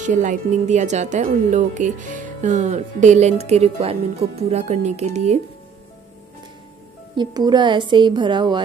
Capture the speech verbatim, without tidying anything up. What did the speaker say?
Lightning दिया जाता है उन लोगों के डे लेंथ के रिक्वायरमेंट को पूरा करने के लिए। ये पूरा ऐसे ही भरा हुआ।